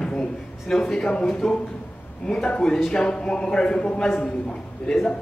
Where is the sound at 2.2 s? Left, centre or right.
Centre.